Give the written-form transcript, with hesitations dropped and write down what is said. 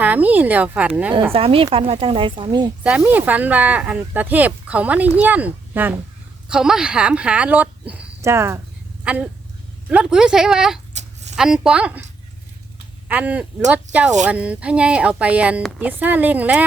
ามีแล้วฝันนะ เออสามีฝันว่าจังใดสามี สามีฝันว่าอันตะเทพเขามาในเฮียน นั่น เขามาถามหารถ จ้า อันรถกูอยู่ไสวะอันป้อง อันรถเจ้าอันพะไยเอาไปอันติดซาเล้งแล้